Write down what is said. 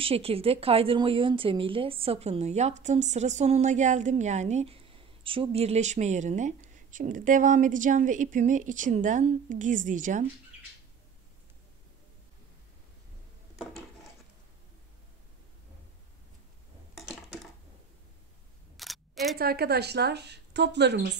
Bu şekilde kaydırma yöntemiyle sapını yaptım. Sıra sonuna geldim, yani şu birleşme yerine. Şimdi devam edeceğim ve ipimi içinden gizleyeceğim. Evet arkadaşlar, toplarımız